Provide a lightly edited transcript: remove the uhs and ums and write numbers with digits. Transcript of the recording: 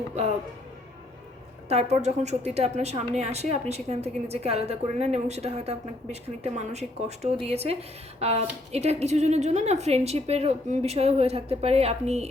তারপর যখন সত্যিটা আপনার সামনে আসে, আপনি সেখান থেকে নিজেকে আলাদা করে নেন এবং সেটা হয়তো আপনাকে বেশ খানিকটা মানসিক কষ্টও দিয়েছে। এটা কিছু জনের জন্য না ফ্রেন্ডশিপের বিষয়ও হয়ে থাকতে পারে। আপনি